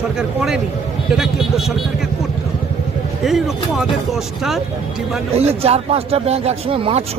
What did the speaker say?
সরকার করেনি, এটা কেন্দ্র সরকারকে করতে হবে। এইরকম আমাদের 10টা ডিমান্ড। এই যে 4-5টা ব্যাংক একসঙ্গে মার্চ।